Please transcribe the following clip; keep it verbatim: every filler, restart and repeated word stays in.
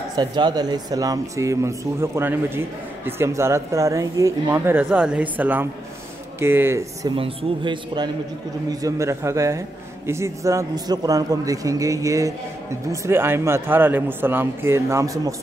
सज्जाद अलैहिस्सलाम से ये मंसूब है कुरान मजीद, जिसके हम ज़ियारत करा रहे हैं। ये इमाम रज़ा अलैहिस्सलाम के से मंसूब है इस कुरान मजीद को जो म्यूज़ियम में रखा गया है। इसी तरह दूसरे कुरान को हम देखेंगे, ये दूसरे आइम्मा अतहार अलैहिस्सलाम के नाम से।